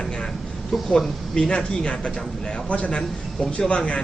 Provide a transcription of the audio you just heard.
งาน ทุกคนมีหน้าที่งานประจำอยู่แล้ว เพราะฉะนั้นผมเชื่อว่างาน